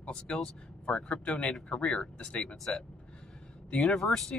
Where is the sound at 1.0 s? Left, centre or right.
Left.